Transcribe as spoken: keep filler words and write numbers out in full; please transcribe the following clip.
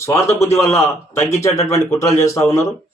స్వార్థ బుద్ధి వల్ల తగ్గించేటటువంటి కుట్రలు చేస్తూ ఉన్నారు.